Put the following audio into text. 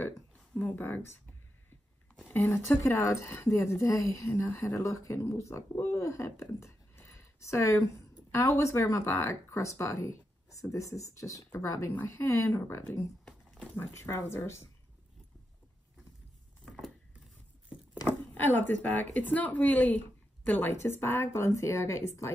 More bags. And I took it out the other day and I had a look and was like, what happened? So I always wear my bag crossbody. So this is just rubbing my hand or rubbing my trousers. I love this bag. It's not really the lightest bag. Balenciaga is like